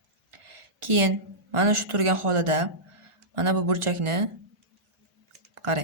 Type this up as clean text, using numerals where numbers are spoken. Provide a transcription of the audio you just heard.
Keyin mana shu turgan holida mana bu burchakni qarang.